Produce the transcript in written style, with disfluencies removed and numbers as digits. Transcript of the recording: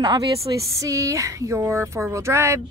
And obviously see your four-wheel drive.